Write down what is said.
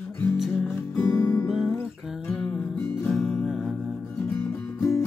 Saat aku berkata.